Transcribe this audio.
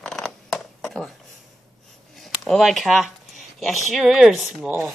Come on. Oh my god. Yeah, sure is small.